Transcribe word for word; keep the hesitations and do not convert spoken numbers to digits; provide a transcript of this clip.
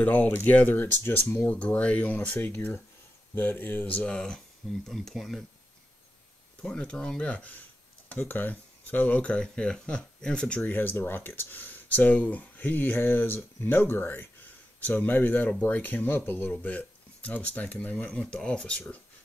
It all together, it's just more gray on a figure that is, uh, I'm, I'm pointing it, pointing at the wrong guy. Okay, so, okay, yeah, huh. Infantry has the rockets. So he has no gray. So maybe that'll break him up a little bit. I was thinking they went with the officer.